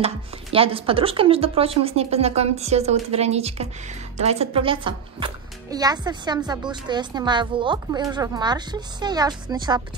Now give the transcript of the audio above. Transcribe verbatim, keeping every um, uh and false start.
Да, я иду с подружкой, между прочим, вы с ней познакомитесь, ее зовут Вероничка. Давайте отправляться. Я совсем забыла, что я снимаю влог, мы уже в Маршалсе, я уже начала.